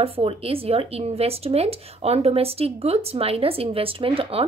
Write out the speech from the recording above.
4 is your investment on domestic goods minus investment on